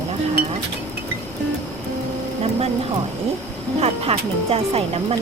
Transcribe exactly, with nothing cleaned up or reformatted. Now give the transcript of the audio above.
นะคะ น้ำมันหอย ผัดผักหนิงจะใส่น้ำมัน